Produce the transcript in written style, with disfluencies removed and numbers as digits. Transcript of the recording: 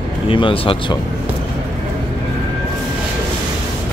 24,000.